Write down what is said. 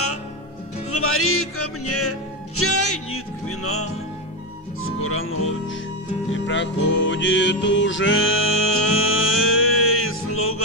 Завари-ка мне чайник вина. Скоро ночь и проходит уже, и слуга.